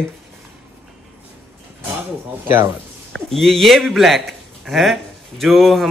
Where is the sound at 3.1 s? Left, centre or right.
Centre.